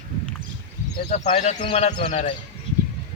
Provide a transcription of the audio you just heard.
त्याचा फायदा तुम्हालाच होणार आहे.